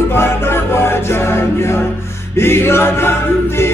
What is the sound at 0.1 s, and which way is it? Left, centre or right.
Music, left.